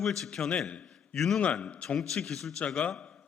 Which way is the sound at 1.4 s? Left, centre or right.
Left.